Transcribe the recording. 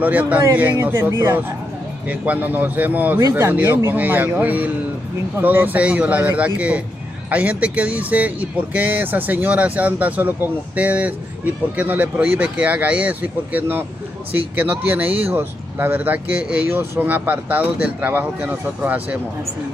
Gloria también, nosotros cuando nos hemos reunido Will también, con ella, mayor, Will, todos ellos, la verdad que hay gente que dice, ¿y por qué esa señora se anda solo con ustedes? ¿Y por qué no le prohíbe que haga eso? ¿Y por qué no, sí, que no tiene hijos? La verdad que ellos son apartados del trabajo que nosotros hacemos. Así.